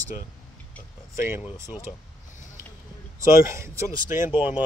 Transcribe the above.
Just a fan with a filter. So it's on the standby mode.